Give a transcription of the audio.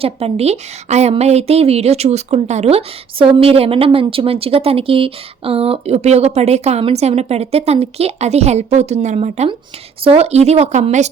చెప్పండి. ఆ అమ్మాయి అయితే ఈ వీడియో చూసుకుంటారు. సో మీరు ఏమైనా మంచి మంచిగా తనకి ఉపయోగపడే కామెంట్స్ ఏమైనా పెడితే తనకి అది హెల్ప్ అవుతుందనమాట. సో ఇది ఒక అమ్మాయి.